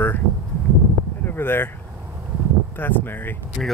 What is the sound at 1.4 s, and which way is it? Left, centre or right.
Speech, left.